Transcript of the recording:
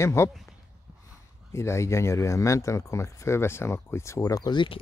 Hopp. Idáig gyönyörűen ment, amikor meg fölveszem, akkor itt szórakozik.